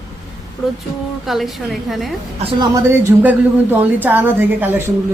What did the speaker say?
প্রচুর কালেকশন এখানে। আসলে আমাদের এই ঝুমকাগুলো কিন্তু অনলি 4 আনা থেকে কালেকশনগুলো।